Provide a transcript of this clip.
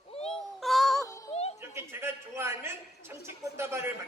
이렇게 제가 좋아하는 참치꽃다발을.